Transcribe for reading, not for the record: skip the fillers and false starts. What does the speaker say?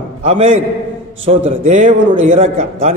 ஆமென். சோதர தேவனுடைய இரக்கம்.